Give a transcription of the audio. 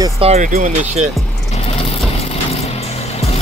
Get started doing this shit.